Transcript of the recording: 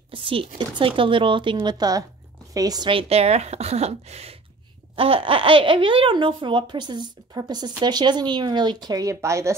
See, it's like a little thing with a face right there. I really don't know for what purpose it's there. She doesn't even really carry it by the